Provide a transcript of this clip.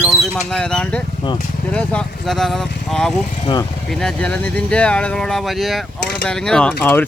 കൂടി വന്നാൽ ഏതാണ്ട് ചെറിയ ഗതാഗതം ആകും. പിന്നെ ജലനിധിന്റെ ആളുകളോട് ആ വലിയ അവിടെ ബലങ്ങനെ ഒരു.